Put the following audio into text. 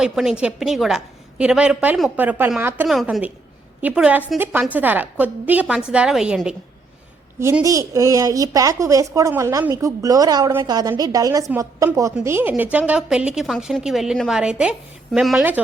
ఇప్పుడు నేను చెప్పినవి కూడా 20 రూపాయలు 30 రూపాయలు మాత్రమే ఉంటుంది. ఇప్పుడు వేస్తుంది పంచదార, కొద్దిగా పంచదార వేయండి. ఈ ప్యాక్ వేసుకోవడం వలన మీకు గ్లో రావడమే కాదండి, డల్నెస్ మొత్తం పోతుంది. నిజంగా పెళ్ళికి ఫంక్షన్కి వెళ్ళిన వారైతే మిమ్మల్ని.